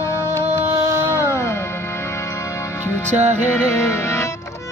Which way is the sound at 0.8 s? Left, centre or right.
Right.